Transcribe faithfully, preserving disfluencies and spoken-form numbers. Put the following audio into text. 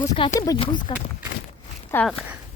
Гуска, а ти гуска. Так.